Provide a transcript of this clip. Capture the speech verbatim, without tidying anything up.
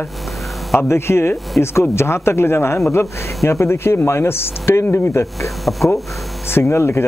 आप देखिए इसको जहां तक ले जाना है, मतलब यहाँ पे देखिए minus ten dB तक आपको सिग्नल लेके जाना।